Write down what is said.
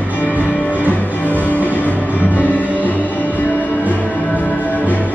(no speech)